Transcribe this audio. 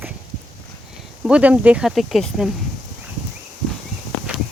Будемо дихати киснем.